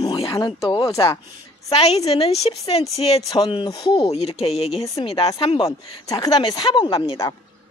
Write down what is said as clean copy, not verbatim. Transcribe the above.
야는 또, 자, 사이즈는 10cm의 전후 이렇게 얘기했습니다. 3번. 자, 그 다음에 4번 갑니다.